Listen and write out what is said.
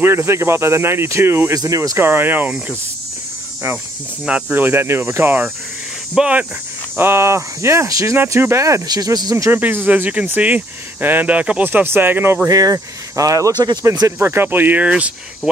Weird to think about that the 92 is the newest car I own, because, well, it's not really that new of a car. But, yeah, she's not too bad. She's missing some trim pieces, as you can see, and a couple of stuff sagging over here. It looks like it's been sitting for a couple of years.